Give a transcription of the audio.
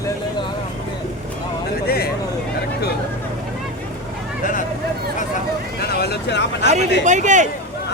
అదే కరెక్ట్. వాళ్ళు వచ్చి. పైకి.